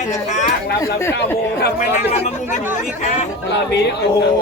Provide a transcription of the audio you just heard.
เหรอคะ รำ9 โมงครับ ทำไมนางรำมามุงกันอยู่นี่คะ ตอนนี้โอ้โห